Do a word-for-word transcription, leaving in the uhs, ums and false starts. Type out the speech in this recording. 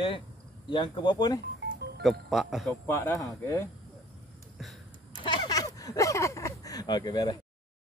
Yang ke berapa ni? Kepak. Kepak dah, okey. Okey, beres.